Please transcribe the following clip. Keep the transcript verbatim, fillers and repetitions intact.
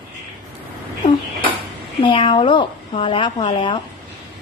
ไม่เอาลูก พอแล้วพอแล้ว